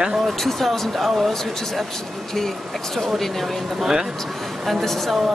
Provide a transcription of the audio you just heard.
Or 2,000 hours, which is absolutely extraordinary in the market. And this is our